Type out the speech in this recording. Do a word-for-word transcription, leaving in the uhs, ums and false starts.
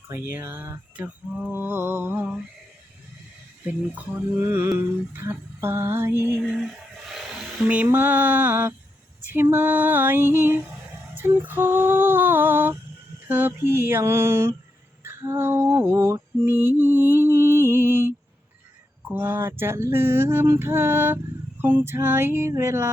ก็อยากจะขอ เป็นคนถัดไป ไม่มากใช่ไหม ฉันขอเธอเพียงเท่านี้ กว่าจะลืมเธอคงใช้เวลา